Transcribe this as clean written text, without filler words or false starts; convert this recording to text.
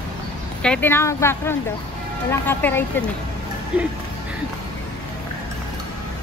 Kahit di na ako mag-background, oh. Walang copyright yun eh.